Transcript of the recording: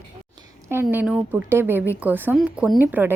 And నేను పుట్టే baby కోసం కొన్ని ప్రొడక్ట్స్.